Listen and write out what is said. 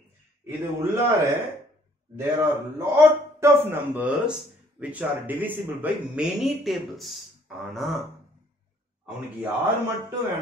இது உள்ளார there are lot of numbers which are divisible by many tables. ஆனா அவனுக்கு யார் மட்டும்.